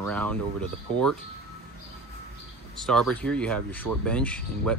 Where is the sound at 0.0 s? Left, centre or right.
Centre.